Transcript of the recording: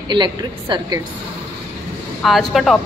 Electric circuits. आज का topic.